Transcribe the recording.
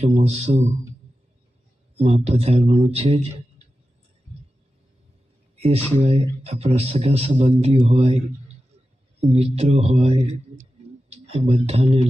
મહોત્સવમાં પધારવાનું છે જ. એ સિવાય આપણા સગા સંબંધીઓ હોય, મિત્રો હોય, આ બધાને.